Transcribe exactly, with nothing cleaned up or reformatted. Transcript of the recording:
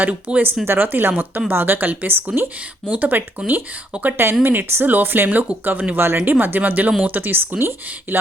ఉప్పు వేసిన తర్వాత ఇలా మొత్తం బాగా కలిపేసుకుని మూత పెట్టుకుని ఒక టెన్ మినిట్స్ లో ఫ్లేమ్లో కుక్ అవ్వనివ్వాలండి. మధ్య మధ్యలో మూత తీసుకుని ఇలా.